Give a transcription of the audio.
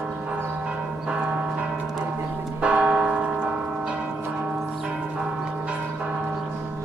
(no speech)